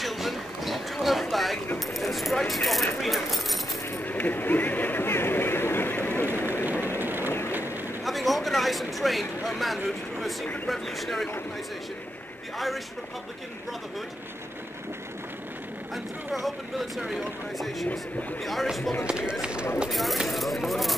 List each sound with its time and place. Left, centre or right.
0.0 s a sound: centre
2.0 s keys jangling: centre
4.0 s a sound: left
7.0 s a sound: right
7.5 s boat: right
8.0 s speech: centre
12.5 s speech: centre
15.9 s speech: centre
19.0 s speech: centre
19.9 s speech: centre